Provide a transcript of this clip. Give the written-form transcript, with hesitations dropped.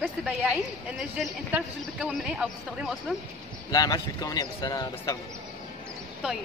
بس بياعين ان الجل، انت تعرف الجل بيتكون من إيه أو بتستخدمه أصلا؟ لا، أنا ما أعرفش بيتكون من إيه، بس أنا بستخدم. طيب.